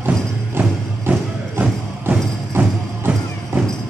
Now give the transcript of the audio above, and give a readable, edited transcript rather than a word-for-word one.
(no speech)